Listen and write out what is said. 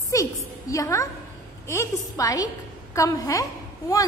6। यहाँ एक स्पाइक कम है 1।